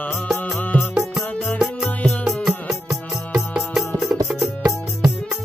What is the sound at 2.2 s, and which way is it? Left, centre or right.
Music, centre.